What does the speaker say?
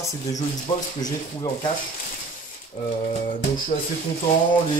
C'est des jeux Xbox que j'ai trouvé en cash. Donc je suis assez content.